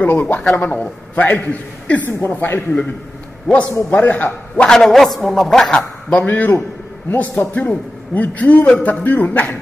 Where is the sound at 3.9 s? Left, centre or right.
Left.